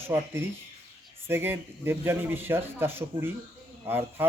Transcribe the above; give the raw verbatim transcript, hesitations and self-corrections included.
চারশো আটত্রিশ, সেকেন্ড দেবযানী বিশ্বাস চারশো কুড়ি, আর থার্ড।